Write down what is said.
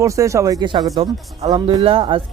সবাইকে স্বাগতম। আলহামদুলিল্লাহ, আজকে।